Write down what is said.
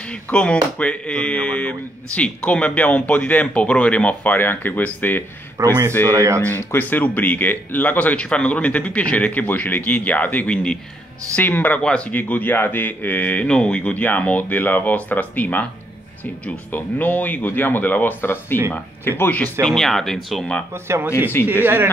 Comunque, sì, come abbiamo un po' di tempo, proveremo a fare anche queste rubriche. La cosa che ci fa naturalmente più piacere è che voi ce le chiediate, quindi sembra quasi che godiate, noi godiamo della vostra stima. Sì, giusto, noi godiamo della vostra stima, sì, che voi ci stimiate, insomma. Possiamo, sì, era.